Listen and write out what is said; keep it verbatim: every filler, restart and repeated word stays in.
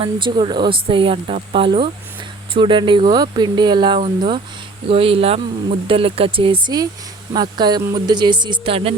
మంచిగా వస్తాయి అంట అప్పాలు. చూడండి, ఇగో పిండి ఎలా ఉందో. ఇగో ఇలా ముద్ద లెక్క చేసి మా అక్క ముద్ద చేసి ఇస్తా అంటే.